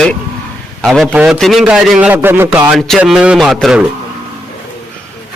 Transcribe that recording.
അപ്പൊ പോത്തിനെയും കാര്യങ്ങളൊക്കെ ഒന്ന് കാണിച്ചു തന്നത് മാത്രമേ ഉള്ളൂ.